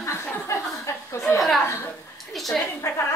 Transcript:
Così. Allora, dice,